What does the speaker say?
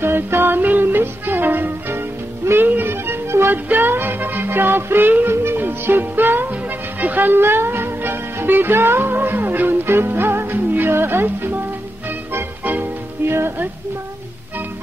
تعمل مشتاق؟ مين وداك عفريت شباك وخلاك بدار تسهر يا أسمر يا أسمر.